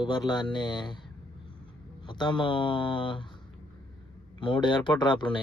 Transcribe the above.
ఊబర్లో అన్నీ మొత్తం 3 ఎయిర్పోర్ట్ డ్రాప్లు ఉన్నాయి.